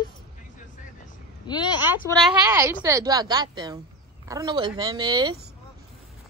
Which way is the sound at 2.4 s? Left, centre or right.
Centre.